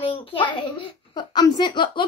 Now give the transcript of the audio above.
Look, I'm saying, look.